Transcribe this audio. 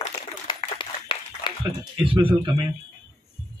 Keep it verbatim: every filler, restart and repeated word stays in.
आपका special comment.